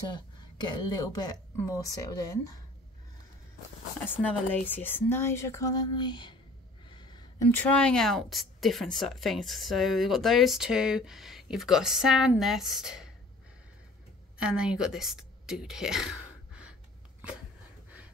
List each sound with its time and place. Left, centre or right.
0.1 s speech: centre
4.0 s speech: centre
14.4 s speech: centre